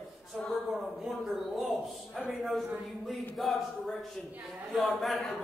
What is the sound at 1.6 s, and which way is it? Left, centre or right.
A man's voice, centre.